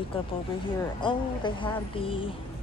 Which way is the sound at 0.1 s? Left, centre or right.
Centre.